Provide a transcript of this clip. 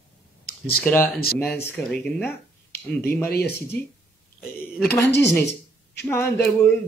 Nskr ma nskr ɣikanna, ndimari a sidi, lkmḥ n Tiznit. Kcmɣ dar